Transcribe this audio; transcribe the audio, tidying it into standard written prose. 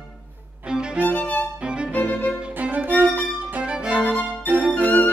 (no speech)